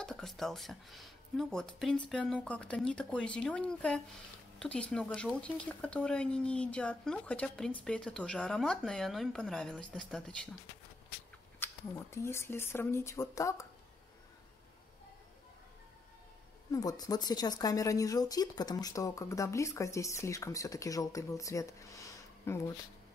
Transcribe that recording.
Остался. Ну вот, в принципе, оно как-то не такое зелененькое. Тут есть много желтеньких, которые они не едят. Ну, хотя, в принципе, это тоже ароматно, и оно им понравилось достаточно. Вот, если сравнить вот так. Ну вот сейчас камера не желтит, потому что, когда близко, здесь слишком все-таки желтый был цвет. Вот.